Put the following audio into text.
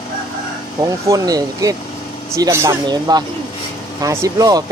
ผงฝุ่นนี่คือสีดำๆ นี่แม่นบ่ 50 โล